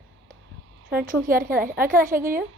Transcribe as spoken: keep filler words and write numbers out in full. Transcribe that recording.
Şu an çok iyi arkadaşlar. Arkadaşlar geliyor.